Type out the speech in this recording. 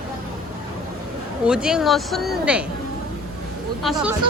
오징어 순대. 아, 소스.